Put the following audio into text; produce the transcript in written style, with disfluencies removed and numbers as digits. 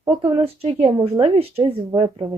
Поки в нас ще є можливість щось виправити.